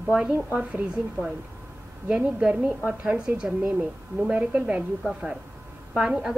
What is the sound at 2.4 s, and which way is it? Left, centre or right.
A woman's voice, centre.